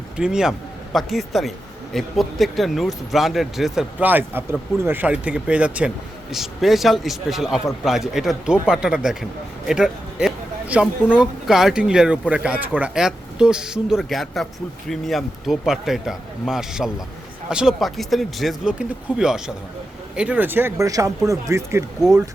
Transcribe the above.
Premium Pakistani এই প্রত্যেকটা নুরস ব্র্যান্ডের ড্রেসের প্রাইস আপনারা পূর্ণিমার শাড়ি থেকে পেয়ে যাচ্ছেন special special offer price. এটা দোপাট্টাটা দেখেন, এটা সম্পূর্ণ কার্টিং লেয়ারের উপরে কাজ করা, এত সুন্দর গ্যাটা ফুল প্রিমিয়াম দোপাট্টা এটা, মাশাল্লাহ। আসলে পাকিস্তানি ড্রেসগুলো কিন্তু খুবই অসাধারণ। এটা রয়েছে একবারে সম্পূর্ণ বিস্কিট গোল্ড।